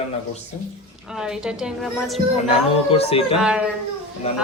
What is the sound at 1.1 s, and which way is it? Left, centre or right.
A woman's voice, centre.